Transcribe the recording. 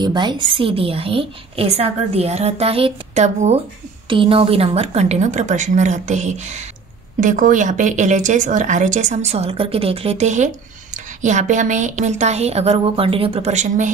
By C दिया है। ऐसा अगर दिया रहता है तब वो तीनों भी number continue proportion में रहते हैं। देखो यहाँ पे LHS और RHS हम सॉल्व करके देख लेते हैं। यहाँ पे हमें मिलता है अगर वो कंटिन्यू प्रोपोर्शन में।